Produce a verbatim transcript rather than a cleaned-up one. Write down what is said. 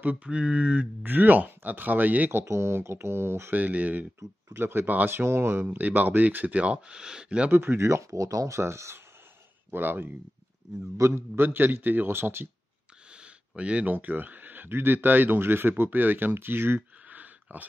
Peu plus dur à travailler quand on, quand on fait les, tout, toute la préparation, euh, ébarbée, et cetera. Il est un peu plus dur, pour autant, ça, voilà, une bonne, bonne qualité ressentie. Vous voyez, donc euh, du détail, donc je l'ai fait popper avec un petit jus. Alors